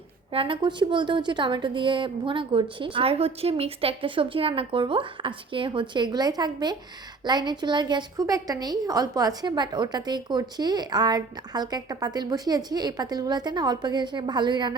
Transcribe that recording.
রান্না করছি বলতে হচ্ছে টমেটো দিয়ে ভুনা করছি, আর হচ্ছে মিক্সড একটা সবজি রান্না করব আজকে। হচ্ছে এগুলাই থাকবে। লাইনের চুলার গ্যাস খুব একটা নেই, অল্প আছে, বাট ওটাতেই করছি। আর হালকা একটা পাতিল বসিয়েছি, এই পাতিলগুলোতে না অল্প গ্যাসে ভালোই রান্না।